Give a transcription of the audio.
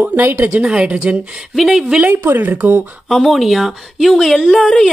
Nitrogen, hydrogen, வினை விளைபொருள் இருக்கும் அமோனியா. இவங்க எல்லாரும்.